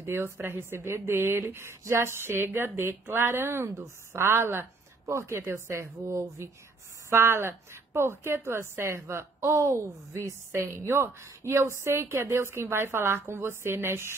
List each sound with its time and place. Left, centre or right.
0.0 s a woman's voice: right